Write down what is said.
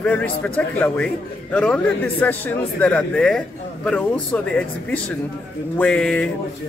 Very spectacular way, not only the sessions that are there, but also the exhibition where